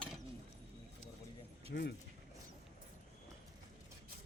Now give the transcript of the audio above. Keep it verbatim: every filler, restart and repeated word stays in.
હમ.